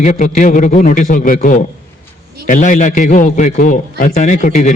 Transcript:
ಪ್ರತಿಯೊಬ್ಬರಿಗೂ ನೋಟಿಸ್ ಹೋಗ್ಬೇಕು, ಎಲ್ಲ ಇಲಾಖೆಗೂ ಹೋಗ್ಬೇಕು ಅಂತಾನೆ ಕೊಟ್ಟಿದ್ದೀರಿ.